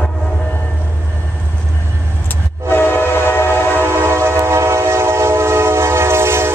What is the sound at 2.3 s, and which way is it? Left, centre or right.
Train, left.